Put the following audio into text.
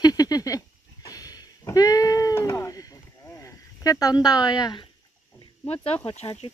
Thế tao tao à. Mất cháu khỏi trả.